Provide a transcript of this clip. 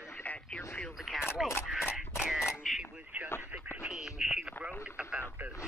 At Deerfield Academy, and she was just 16. She wrote about the